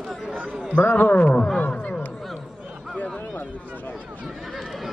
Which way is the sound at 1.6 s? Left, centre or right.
Left.